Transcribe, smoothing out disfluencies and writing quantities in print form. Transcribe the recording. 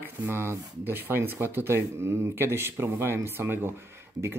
Ma dość fajny skład. Tutaj kiedyś promowałem samego Big.